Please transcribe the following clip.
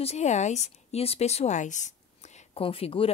Os reais e os pessoais. Configura.